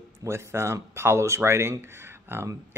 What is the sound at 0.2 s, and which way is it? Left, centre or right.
Speech, right.